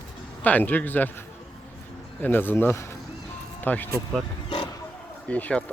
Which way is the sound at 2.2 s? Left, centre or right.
Left.